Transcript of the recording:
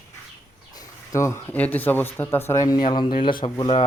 তো এই হচ্ছে অবস্থা। তাছাড়া এমনি আলহামদুলিল্লাহ সবগুলা।